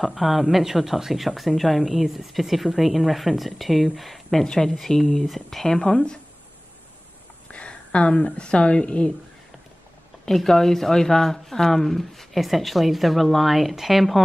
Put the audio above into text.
Menstrual toxic shock syndrome is specifically in reference to menstruators who use tampons. So it goes over essentially the Rely tampon.